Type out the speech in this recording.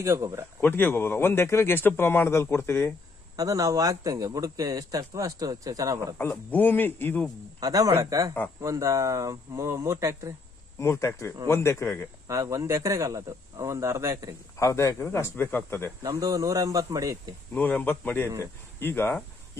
ಗೊಬ್ಬರ. ಕೊಟ್ಟಿಗೆ ಗೊಬ್ಬರ ಒಂದ್ ಎಕರೆಗೆ ಎಷ್ಟು ಪ್ರಮಾಣದಲ್ಲಿ ಕೊಡ್ತೀರಿ? ಅದು ನಾವು ಹಾಕ್ತಂಗೆ ಬುಡಕ್ಕೆ ಎಷ್ಟು ಹಾಕ್ತವೋ ಅಷ್ಟು ಚೆನ್ನಾಗ್ ಬರುತ್ತೆ. ಅಲ್ಲ, ಭೂಮಿ ಇದು ಅದ ಮಾಡಕ ಒಂದ್ 3 ಟ್ಯಾಕ್ಟ್ರಿ. 3 ಟ್ಯಾಕ್ಟ್ರಿ ಒಂದ್ ಎಕರೆಗೆ? ಒಂದ್ ಎಕರೆಗೆ ಅಲ್ಲ, ಅದು ಒಂದ್ ಅರ್ಧ ಎಕರೆಗೆ. ಅರ್ಧ ಎಕರೆಗೆ ಅಷ್ಟು ಬೇಕಾಗ್ತದೆ. ನಮ್ದು 180 ಮಡಿ ಐತಿ. 180 ಮಡಿ ಐತೆ. ಈಗ.